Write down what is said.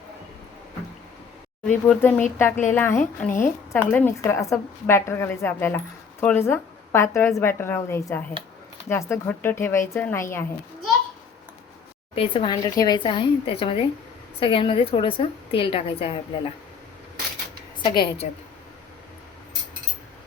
चवीपुरतं मीठ टाकलेलं आहे आणि हे चांगलं मिक्स करा. असं बॅटर करायचं आपल्याला. थोडंसं पातळच बॅटर राहू द्यायचं आहे, जास्त घट्ट ठेवायचं नाही आहे. पेचं भांडं ठेवायचं आहे, त्याच्यामध्ये सगळ्यांमध्ये थोडंसं तेल टाकायचं आहे आपल्याला सगळ्या ह्याच्यात.